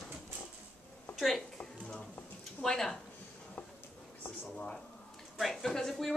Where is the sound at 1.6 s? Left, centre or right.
Left.